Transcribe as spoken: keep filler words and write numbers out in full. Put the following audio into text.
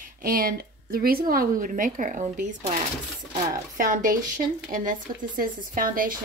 And the reason why we would make our own beeswax uh, foundation, and that's what this is, is foundation.